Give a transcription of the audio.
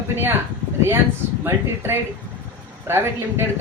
ಕಂಪನಿಯ ರಿಯಾನ್ಸ್ multi trade private limited.